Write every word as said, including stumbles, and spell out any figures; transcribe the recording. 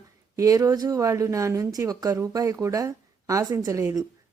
ఏ రోజు వాళ్ళు నా నుంచి ఒక్క రూపాయి కూడా ఆశించలేదు.